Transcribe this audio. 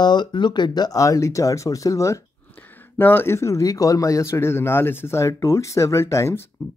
Now look at the hourly charts for silver. Now if you recall my yesterday's analysis, I had told several times.